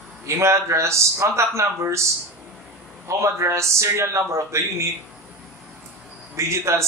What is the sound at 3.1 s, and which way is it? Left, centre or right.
A man's voice, right.